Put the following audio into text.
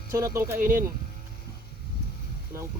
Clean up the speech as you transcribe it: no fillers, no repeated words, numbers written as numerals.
So na tong kainin. Walang.